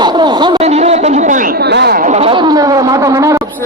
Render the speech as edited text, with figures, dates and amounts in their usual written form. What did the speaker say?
25 point.